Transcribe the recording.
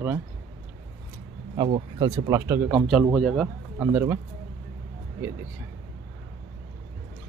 रहे हैं। अब वो कल से प्लास्टर का काम चालू हो जाएगा अंदर में। ये देखिए।